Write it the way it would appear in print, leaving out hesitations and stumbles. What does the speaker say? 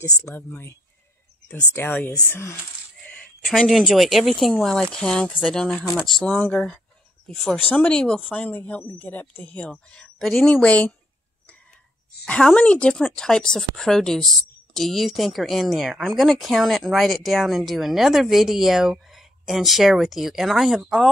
just love those dahlias. Trying to enjoy everything while I can because I don't know how much longer before somebody will finally help me get up the hill. But anyway, how many different types of produce do you think are in there? I'm going to count it and write it down and do another video and share with you. And I have